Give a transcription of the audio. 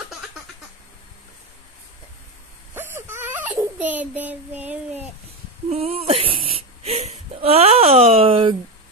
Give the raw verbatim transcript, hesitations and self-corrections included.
Dede bebe. Wag.